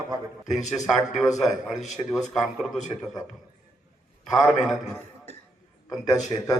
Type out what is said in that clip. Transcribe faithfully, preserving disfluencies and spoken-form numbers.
तीनशे साठ दिवस आहे, अडीचशे दिवस काम करतो शेतात आपण, फार मेहनत घेतो, पण त्या शेतात.